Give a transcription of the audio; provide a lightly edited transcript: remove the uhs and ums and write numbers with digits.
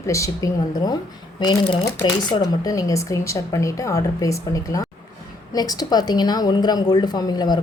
Plus shipping வந்துடும். வேணுங்கிறவங்க ப்ரைஸோட மட்டும் நீங்கள் ஸ்க்ரீன்ஷாட் பண்ணிவிட்டு ஆர்டர் ப்ளேஸ் பண்ணிக்கலாம். நெக்ஸ்ட்டு பார்த்தீங்கன்னா 1 கிராம் கோல்டு ஃபார்மிங்கில் வர.